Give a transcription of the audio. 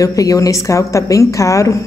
Eu peguei o Nescau, que tá bem caro.